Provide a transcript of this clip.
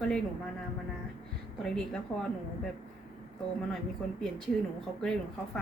ก็เรียกหนูมานามานาตอนเด็กๆแล้วพอหนูแบบ โตมาหน่อยมีคนเปลี่ยนชื่อหนูเขาก็เรียกหนูข้าวฟ่าง